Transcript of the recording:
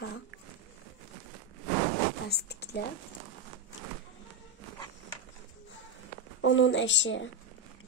Lastikli. Onun eşi.